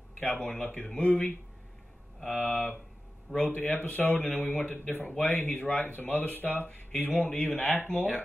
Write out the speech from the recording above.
Cowboy and Lucky the movie. Wrote the episode, and then we went a different way. He's writing some other stuff. He's wanting to even act more.